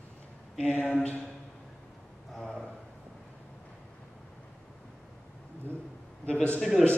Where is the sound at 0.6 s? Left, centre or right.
Left.